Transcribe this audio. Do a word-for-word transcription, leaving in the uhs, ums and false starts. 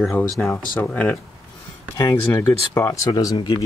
Hose now, so, and it hangs in a good spot so it doesn't give you